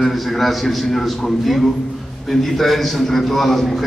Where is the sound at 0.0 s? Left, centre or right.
Centre.